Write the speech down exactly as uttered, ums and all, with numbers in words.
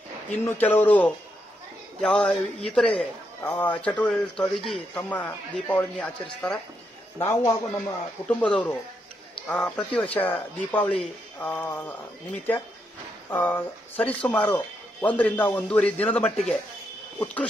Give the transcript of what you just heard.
ಇನ್ನು ಕೆಲವರು ಯಾವ ಇತರೆ ಚಟುವಟಿಕೆಗಳಲ್ಲಿ ತೊಡಗಿ ತಮ್ಮ ದೀಪಾವಳಿಯನ್ನು ಆಚರಿಸ್ತಾರೆ. ನಾವು ಹಾಗೂ ನಮ್ಮ ಕುಟುಂಬದವರು ಪ್ರತಿ ವರ್ಷ ದೀಪಾವಳಿ ನಿಮಿತ್ತ ಸರಿಸುಮಾರು ಒಂದರಿಂದ ಒಂದೂವರೆ ದಿನದ ಮಟ್ಟಿಗೆ ಉತ್ಕೃಷ್ಟ.